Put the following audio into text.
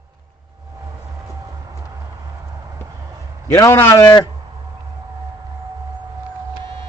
Get on out of there.